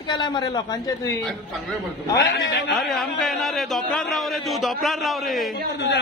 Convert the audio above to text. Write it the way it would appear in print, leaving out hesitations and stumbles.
केलाय मरे लोकांचे तुवें. अरे आमकां येना रे, दोपरार राव रे तूं, दोपरार राव रे.